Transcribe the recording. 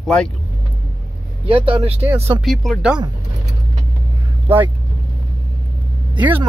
Like, you have to understand, some people are dumb. Like, here's